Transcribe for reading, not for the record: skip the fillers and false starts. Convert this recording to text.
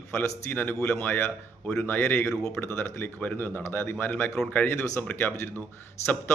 ഫലസ്തീൻ അനുകൂലമായ ഒരു നയരേഖ രൂപപ്പെടുന്ന തരത്തിലേക്ക് വരുന്നു എന്നാണ്. അതായത് ഇമ്മാനുവൽ മാക്രോൺ കഴിഞ്ഞ ദിവസം പ്രഖ്യാപിച്ചിരുന്നു, സപ്ത